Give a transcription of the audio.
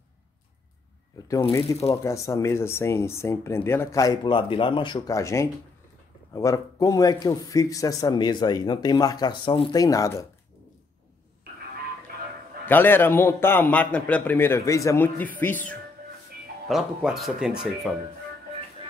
Eu tenho medo de colocar essa mesa sem prender, ela cair pro lado de lá e machucar a gente. Agora, como é que eu fixo essa mesa aí? Não tem marcação, não tem nada. Galera, montar a máquina pela primeira vez é muito difícil. Vai lá pro quarto, você atende isso aí, por favor.